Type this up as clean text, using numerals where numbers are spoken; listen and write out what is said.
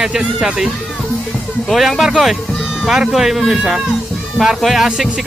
Ngejek sejati. Goyang Pargoy. Pargoy pemirsa. Pargoy asik si.